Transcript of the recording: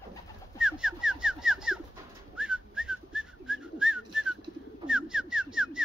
(no speech)